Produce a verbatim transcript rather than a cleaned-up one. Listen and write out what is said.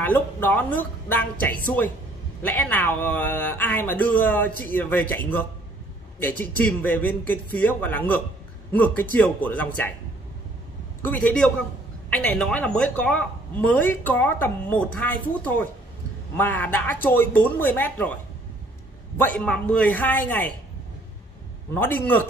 Lúc đó nước đang chảy xuôi, lẽ nào ai mà đưa chị về chảy ngược để chị chìm về bên cái phía gọi là ngược ngược cái chiều của dòng chảy. Quý vị thấy điêu không? Anh này nói là mới có mới có tầm một hai phút thôi mà đã trôi bốn mươi mét rồi. Vậy mà mười hai ngày nó đi ngược.